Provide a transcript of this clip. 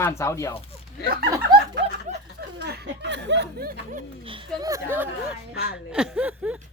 บ้านเสาเดียว บ้านเลย